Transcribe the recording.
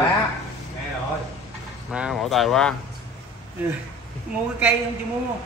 Nghe rồi. Má mỏi tay quá. Mua cái cây không chịu mua.